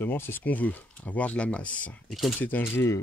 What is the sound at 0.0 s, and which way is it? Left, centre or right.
Speech, centre.